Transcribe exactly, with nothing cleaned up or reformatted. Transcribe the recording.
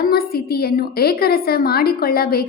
ತಮ್ಮ ಸ್ಥಿತಿಯನ್ನು ಏಕರಸ ಮಾಡಿಕೊಳ್ಳಬೇಕು.